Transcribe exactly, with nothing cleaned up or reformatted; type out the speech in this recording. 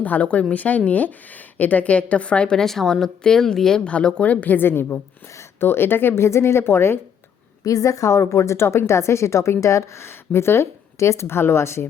ভালো করে মিশাই নিয়ে এটাকে একটা ফ্রাই প্যানে সামান্য তেল দিয়ে ভালো করে ভেজে নিব। তো এটাকে ভেজে নিলে পরে পিৎজা খাওয়ার উপর যে টপিংটা আছে সেই টপিংটার ভিতরে টেস্ট ভালো আসে।